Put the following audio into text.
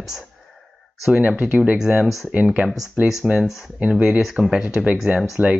So in aptitude exams, in campus placements, in various competitive exams like